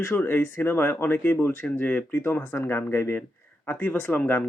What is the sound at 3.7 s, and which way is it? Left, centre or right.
Speech, left.